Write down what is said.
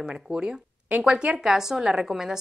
Mercurio? En cualquier caso, la recomendación